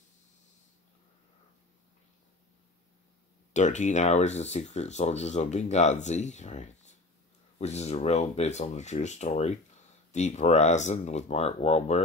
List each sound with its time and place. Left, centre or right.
3.5 s speech: left